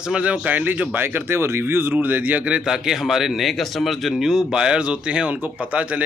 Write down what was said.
Customer हैं वो kindly जो बाय करते हैं वो रिव्यू ज़रूर दे दिया करें, ताकि हमारे नए कस्टमर जो न्यू बायर्स होते हैं उनको पता चले।